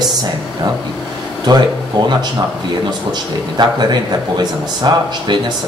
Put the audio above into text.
SN. Jel? To je konačna vrijednost kod štednje. Dakle, renta je povezana sa A, štednja sa